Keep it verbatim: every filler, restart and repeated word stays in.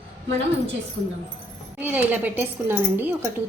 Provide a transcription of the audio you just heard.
మనం ఉంచేసుకుందాం. మీద ఇలా పెట్టేసుకున్నానండి. ఒక టూ.